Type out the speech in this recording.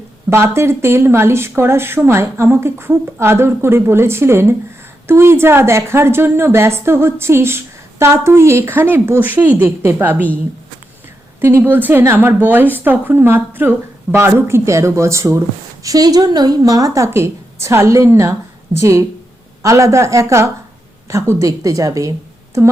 বাতের তেল মালিশ করার সময় আমাকে খুব আদর করে বলেছিলেন, তুই যা দেখার জন্য ব্যস্ত হচ্ছিস তা তুই এখানে বসেই দেখতে পাবি। তিনি বলছেন, আমার বয়স তখন মাত্র 12 কি 13 বছর। সেই জন্যই মা তাকে ছাড়লেন না যে আলাদা একা ঠাকুর দেখতে যাবে। তো।